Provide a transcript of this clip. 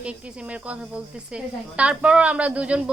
এক কিসিমের কথা বলতেছে। তারপরও আমরা দুজন।